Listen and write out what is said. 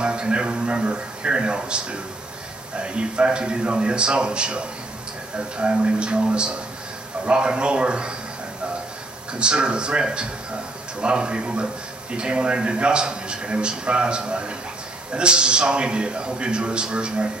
I can ever remember hearing Elvis do. In fact, he did it on the Ed Sullivan Show at a time when he was known as a rock and roller and considered a threat to a lot of people, but he came on there and did gospel music, and they were surprised by it. And this is a song he did. I hope you enjoy this version right here.